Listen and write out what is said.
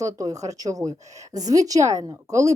Кислотою харчовою. Звичайно, коли